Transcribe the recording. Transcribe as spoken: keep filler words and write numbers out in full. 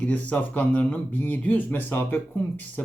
İngiliz safkanlarının bin yedi yüz mesafe kum pistte.